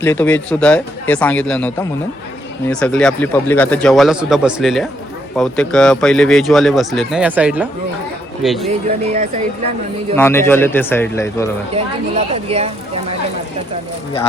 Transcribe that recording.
तर व्हेज सुद्धा आहे हे सांगितलं नव्हतं म्हणून. आणि सगळी आपली पब्लिक आता जेवायला सुद्धा बसलेली आहे. बहुतेक पहिले व्हेजवाले बसलेत ना या साईडला? व्हेज. व्हेजवाले या साईडला, नॉनव्हेज नॉनव्हेजवाले ते साईडला आहेत, बरोबर. त्यांची मुलाखत घ्या, त्या मॅडम आता चालू आहे.